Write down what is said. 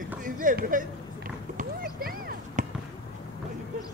Indian, right? Like that.